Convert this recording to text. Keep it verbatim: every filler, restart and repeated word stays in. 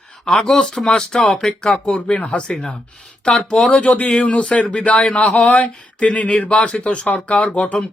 August মাসটা অপেক্ষা করবেন হাসিনা। তারপরও যদি ইউনূসের বিদায় না হয়, তিনি নির্বাসিত সরকার গঠন।